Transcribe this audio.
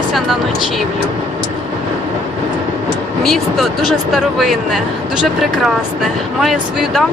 На ночівлю. Місто дуже старовинне, дуже прекрасне, має свою давню.